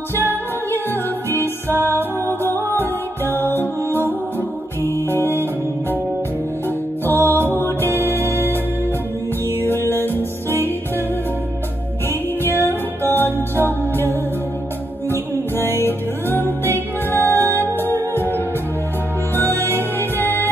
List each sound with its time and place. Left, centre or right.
0.1 s music: right
1.8 s music: left
7.1 s music: left
9.7 s music: left
12.5 s music: left